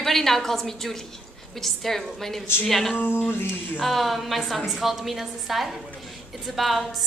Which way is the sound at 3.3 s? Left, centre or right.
Left.